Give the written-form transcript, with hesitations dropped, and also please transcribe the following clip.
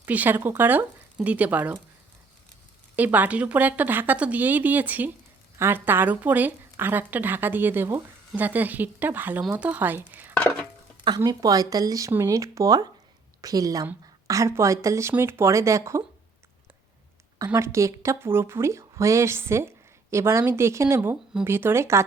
Pressure কুকারেও দিতে পারো। এই বাটির উপরে একটা ঢাকা তো দিয়েই দিয়েছি, আর তার উপরে আর একটা ঢাকা দিয়ে দেব যাতে হিটটা ভালো মতো হয়। আমি 45 মিনিট পর ফিরলাম, আর 45 মিনিট পরে দেখো আমার কেকটা পুরোপুরি হয়ে এসছে। এবার আমি দেখে নেব ভেতরে।